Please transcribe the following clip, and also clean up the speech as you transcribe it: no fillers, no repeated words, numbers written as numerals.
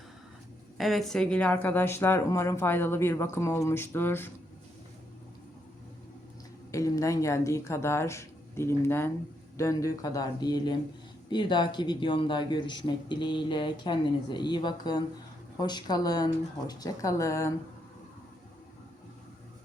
Evet sevgili arkadaşlar, umarım faydalı bir bakım olmuştur. Elimden geldiği kadar, dilimden döndüğü kadar diyelim. Bir dahaki videomda görüşmek dileğiyle. Kendinize iyi bakın. Hoş kalın, hoşça kalın.